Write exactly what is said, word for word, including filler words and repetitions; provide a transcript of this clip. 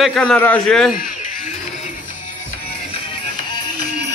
Czeka na razie.